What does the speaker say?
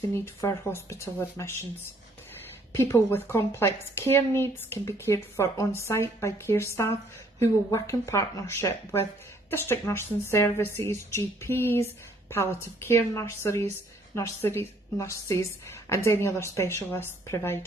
The need for hospital admissions. People with complex care needs can be cared for on site by care staff who will work in partnership with district nursing services, GPs, palliative care nurses and any other specialist providers.